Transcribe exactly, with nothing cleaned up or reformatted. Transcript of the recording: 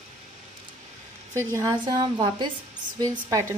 फिर यहाँ से हम वापस स्विल्स पैटर्न।